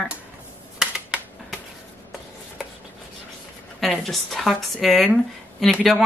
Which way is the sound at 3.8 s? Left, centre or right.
Centre.